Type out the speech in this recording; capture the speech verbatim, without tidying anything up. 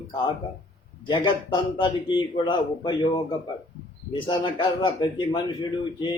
కాక జగత్తంతటికీ కూడా ఉపయోగపడ విసనకర్ర ప్రతి మనుషుడు చే.